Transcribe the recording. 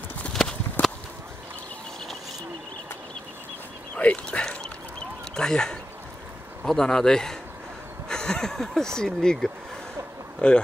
Aí. Tá aí. Olha o danado aí. Se liga. Aí, ó.